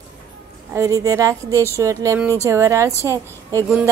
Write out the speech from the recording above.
આવી રીતે રાખી દઈશું એટલે એમની જે વરાળ છે એ ગુંદા.